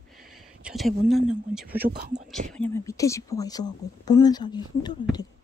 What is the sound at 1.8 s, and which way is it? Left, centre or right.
Speech, right.